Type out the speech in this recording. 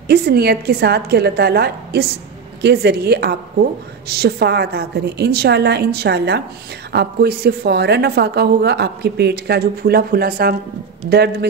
इस नियत के साथ कि अल्लाह ताला इसके ज़रिए आपको शिफा अता करें। इंशाअल्लाह इंशाअल्लाह आपको इससे फ़ौरन अफाका होगा। आपके पेट का जो फूला फूला सा दर्द में।